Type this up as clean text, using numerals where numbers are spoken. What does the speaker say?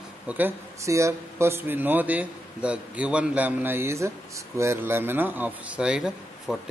Okay, see here, first we know the given lamina is a square lamina of side 40.